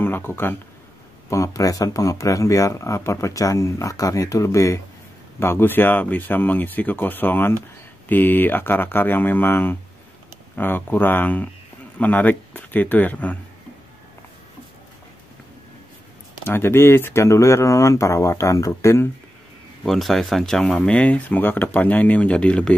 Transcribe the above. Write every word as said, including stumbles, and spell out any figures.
Melakukan pengepresan-pengepresan biar uh, perpecahan akarnya itu lebih bagus ya, bisa mengisi kekosongan di akar-akar yang memang uh, kurang menarik seperti itu ya teman-teman. Nah, jadi sekian dulu ya teman-teman perawatan rutin bonsai sancang mame. Semoga kedepannya ini menjadi lebih